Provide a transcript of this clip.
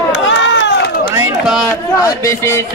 Point for RBC.